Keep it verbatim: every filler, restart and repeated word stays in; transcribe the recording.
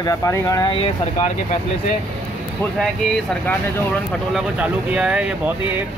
व्यापारीगण हैं, ये सरकार के फैसले से खुश हैं कि सरकार ने जो उड़न खटोला को चालू किया है, ये बहुत ही एक।